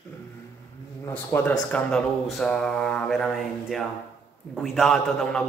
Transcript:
Una squadra scandalosa, veramente, guidata da una